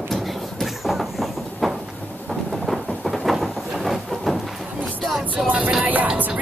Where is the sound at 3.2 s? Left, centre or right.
Centre.